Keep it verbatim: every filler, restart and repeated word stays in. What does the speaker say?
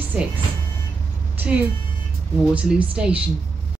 Six. Two. Waterloo Station.